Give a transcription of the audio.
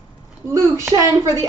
Luke Schenn for the